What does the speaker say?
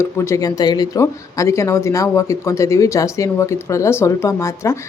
ಪೂಜೆಗೆ ಅಂತ ಹೇಳಿದರು. ಅದಕ್ಕೆ ನಾವು ದಿನ ಹೂವು ಕಿತ್ಕೊತಾ ಇದ್ದೀವಿ. ಜಾಸ್ತಿ ಏನು ಹೂವು ಕಿತ್ಕೊಳ್ಳಲ್ಲ, ಸ್ವಲ್ಪ ಮಾತ್ರ.